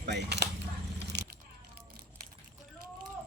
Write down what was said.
ไป